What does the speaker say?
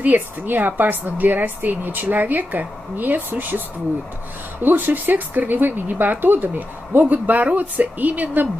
Средств, не опасных для растения человека, не существует. Лучше всех с корневыми нематодами могут бороться именно